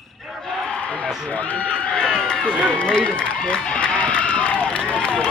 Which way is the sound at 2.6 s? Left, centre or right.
Left.